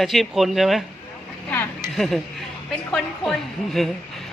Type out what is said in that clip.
อาชีพคนใช่ไหม ค่ะ เป็นคนคน